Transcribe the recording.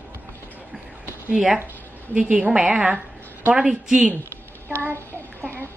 Gì vậy? Dây chuyền của mẹ hả? Con nó đi chuyền.